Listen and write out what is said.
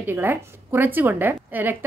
കുറച്ചുകൊണ്ട്.